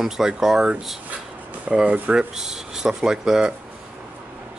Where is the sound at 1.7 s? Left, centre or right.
Centre.